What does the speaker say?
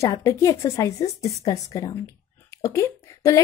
Chapter की exercises discuss कराऊंगी। Okay, तो।